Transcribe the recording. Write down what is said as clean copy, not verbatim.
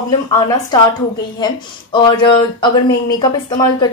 Problem आना start हो गई है। और अगर मैं मेकअप इस्तेमाल करती